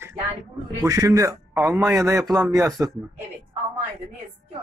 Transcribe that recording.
Yani bunu Bu şimdi Almanya'da yapılan bir yastık mı? Evet, Almanya'da ne yazık ki.